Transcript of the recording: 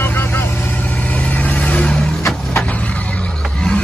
Go, go, go.